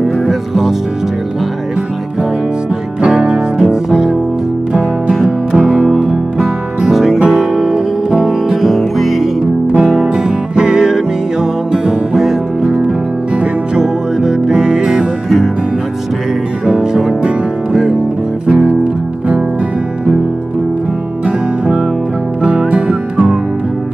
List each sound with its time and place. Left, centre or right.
0.3 s music: centre
3.0 s music: centre
5.7 s music: centre
9.4 s music: centre
15.2 s music: centre
16.6 s music: centre
18.5 s music: right
22.4 s music: centre